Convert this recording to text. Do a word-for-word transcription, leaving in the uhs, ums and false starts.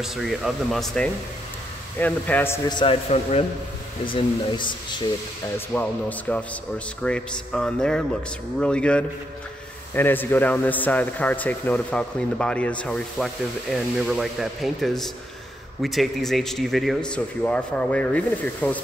Of the Mustang. And the passenger side front rim is in nice shape as well. No scuffs or scrapes on there. Looks really good. And as you go down this side of the car, take note of how clean the body is, how reflective and mirror-like that paint is. We take these H D videos, so if you are far away, or even if you're close